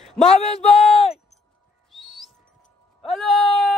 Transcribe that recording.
Bhaveshbhai, hello.